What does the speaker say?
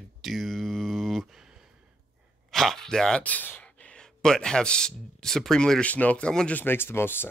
Do that, but have Supreme Leader Snoke. That one just makes the most sense.